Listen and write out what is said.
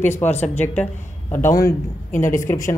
Per subject. Down in the description.